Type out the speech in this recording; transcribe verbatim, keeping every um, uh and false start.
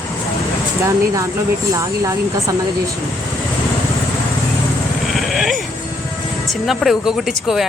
దాన్ని దాంట్లో పెట్టి లాగి లాగి ఇంకా సన్నగా చేసిండు. చిన్నప్పుడే ఊక కుట్టించుకోవే.